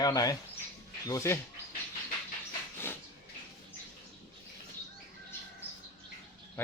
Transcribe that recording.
เอาไหน ดูสิ